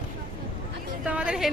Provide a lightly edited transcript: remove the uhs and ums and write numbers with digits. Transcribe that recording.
তো আমাদের।